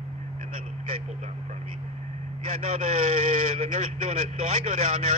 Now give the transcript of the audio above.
And then this guy pulls out in front of me. Yeah, no, the nurse doing it. So I go down there.